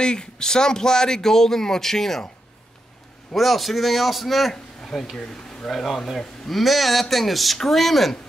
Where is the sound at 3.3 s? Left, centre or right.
Centre.